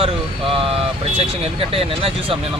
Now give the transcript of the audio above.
ప్రత్యక్షంగా, ఎందుకంటే నిన్న చూసాం, నిన్న.